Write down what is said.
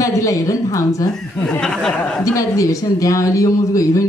दिदीलाई हेरेर नि थाहा हुन्छ। दिपा दिदी हेर्छ नि त्यहाँ अहिले यो मुभीको हिरोइन।